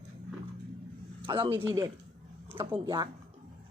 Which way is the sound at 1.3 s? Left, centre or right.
Right.